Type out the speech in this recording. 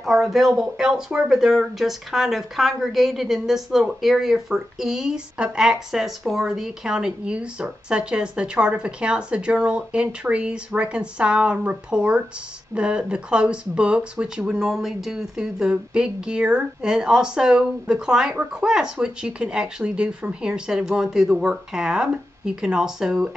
Are available elsewhere, but they're just kind of congregated in this little area for ease of access for the accountant user, such as the chart of accounts, the journal entries, reconcile and reports, the closed books, which you would normally do through the big gear, and also the client requests, which you can actually do from here instead of going through the work tab. You can also